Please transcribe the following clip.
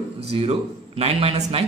0, 9 minus 9.